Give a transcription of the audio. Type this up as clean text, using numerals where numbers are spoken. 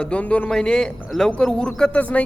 2-2 महिने लवकर उरकतच नाही.